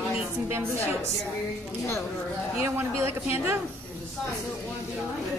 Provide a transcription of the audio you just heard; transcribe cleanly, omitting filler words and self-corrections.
You need some bamboo shoots. No. You don't want to be like a panda? I don't want to be like a